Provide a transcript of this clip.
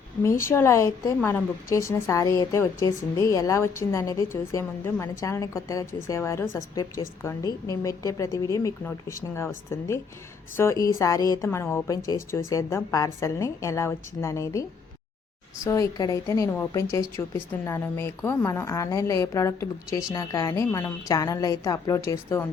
మీషోలో అయితే మనం బుక్ చేసిన శారీ అయితే వచ్చేసింది. ఎలా వచ్చింది అనేది చూసే ముందు మన ఛానల్ని కొత్తగా చూసేవారు సబ్స్క్రైబ్ చేసుకోండి. నేను పెట్టే ప్రతి వీడియో మీకు నోటిఫికేషన్గా వస్తుంది. సో ఈ శారీ అయితే మనం ఓపెన్ చేసి చూసేద్దాం పార్సల్ని ఎలా వచ్చింది అనేది. సో ఇక్కడైతే నేను ఓపెన్ చేసి చూపిస్తున్నాను మీకు. మనం ఆన్లైన్లో ఏ ప్రోడక్ట్ బుక్ చేసినా కానీ మనం ఛానల్లో అయితే అప్లోడ్ చేస్తూ.